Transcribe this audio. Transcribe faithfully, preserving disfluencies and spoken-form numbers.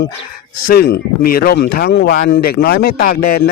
ซึ่งมีร่มทั้งวันเด็กน้อยไม่ตากแดด.